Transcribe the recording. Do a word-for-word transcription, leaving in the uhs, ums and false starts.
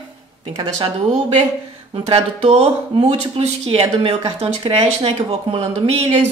Tem cadastrado Uber, um tradutor, Multiplus, que é do meu cartão de crédito, né, que eu vou acumulando milhas.